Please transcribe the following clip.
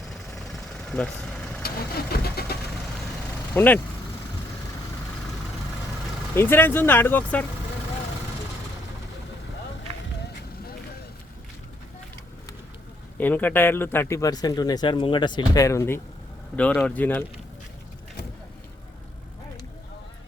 Bus ఉండండి. Insurance ఉందా? అడుగు ఒకసారి. వెనక టైర్లు 30% ఉన్నాయి సార్. ముంగట సిల్ టైర్ ఉంది. Door original.